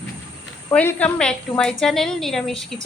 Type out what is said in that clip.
Welcome back to my channel Niramish Kitchen.